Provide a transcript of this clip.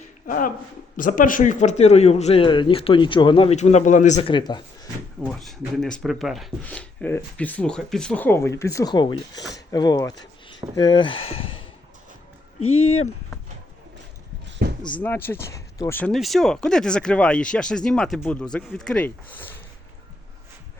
А за першою квартирою вже ніхто нічого, навіть вона була не закрита. От, Денис припер. Підслуховує, підслуховує. От. І, значить, то ще не все. Куди ти закриваєш? Я ще знімати буду. Відкрий.